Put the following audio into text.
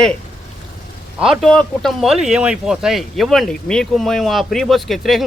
Auto కుటుంబాలు ఏమైపోతాయి? ఇవ్వండి, మీకు మేము ఆ ఫ్రీ బస్కి వ్యతిరేకం.